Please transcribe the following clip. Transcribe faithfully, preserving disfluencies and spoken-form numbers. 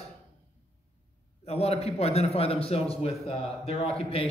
A lot of people identify themselves with uh, their occupation.